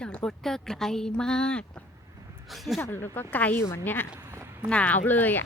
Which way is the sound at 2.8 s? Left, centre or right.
Left.